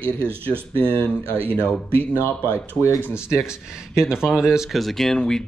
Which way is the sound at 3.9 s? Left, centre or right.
Centre.